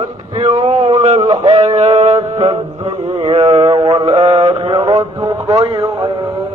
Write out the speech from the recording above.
تؤثرون الحياة الدنيا والآخرة خير.